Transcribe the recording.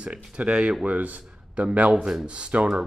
Today it was the Melvins, stoner.